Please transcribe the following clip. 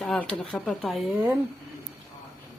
Altını kapatayım.